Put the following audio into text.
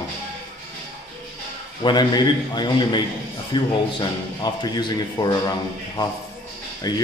When I made it, I only made a few holes, and after using it for around half a year,